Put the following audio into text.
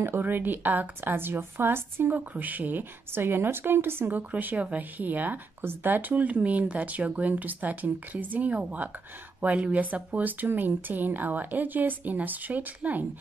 Already acts as your first single crochet, so you're not going to single crochet over here because that would mean that you're going to start increasing your work while we are supposed to maintain our edges in a straight line.